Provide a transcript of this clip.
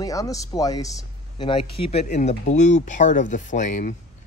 On the splice, and I keep it in the blue part of the flame.